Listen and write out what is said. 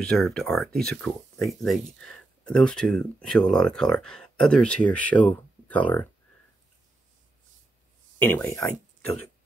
Reserved art. These are cool. Those two show a lot of color. Others here show color. Anyway, those are